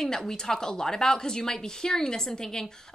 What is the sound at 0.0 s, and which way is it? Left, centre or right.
A woman's voice, centre.